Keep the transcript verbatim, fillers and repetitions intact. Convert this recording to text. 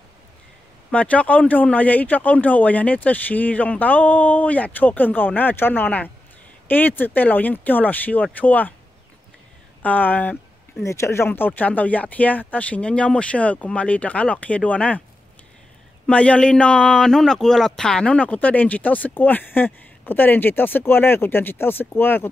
Mà cho con trâu nó vậy cho con trâu ở nhà này cho xí rong tao ya chua cơn cầu nè cho nó nè ít tự tay lão nhưng cho là xí ở chua à để cho rong tao chán tao dạ thia ta chỉ nhau nhau một sợ cũng mà đi cho cá lọc kia đùa nè. Mà giờ li nó nó nó cũng là thả nó nó cũng tới đến chỉ tao sức qua cũng tới đến chỉ tao sức qua đây cũng chẳng chỉ tao sức qua.